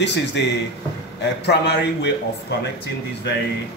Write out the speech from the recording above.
This is the primary way of connecting this very